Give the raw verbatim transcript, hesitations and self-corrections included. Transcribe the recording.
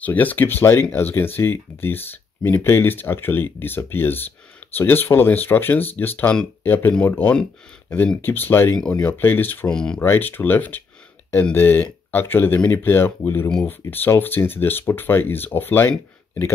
So just keep sliding. As you can see, this mini playlist actually disappears. So just follow the instructions, just turn airplane mode on and then keep sliding on your playlist from right to left, and the actually the mini player will remove itself since the Spotify is offline and it